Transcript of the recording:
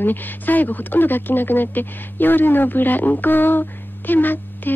ね、最後ほとんど楽器なくなって、夜のブランコで待って。